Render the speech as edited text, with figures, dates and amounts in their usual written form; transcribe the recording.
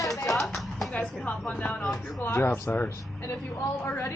Good job. You guys can hop on down off your blocks. Good job, Cyrus. And if you all are ready,